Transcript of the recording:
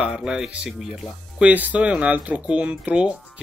Farla e seguirla. Questo è un altro contro.